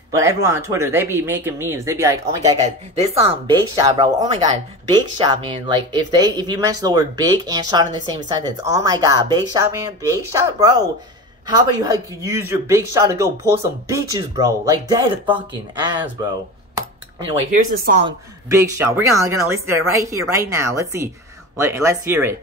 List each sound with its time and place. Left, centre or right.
0.1 s speech: centre
2.5 s speech: right
17.3 s speech: right
18.0 s speech: centre